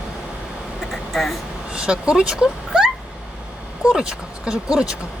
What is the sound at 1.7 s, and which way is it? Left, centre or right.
Speech, right.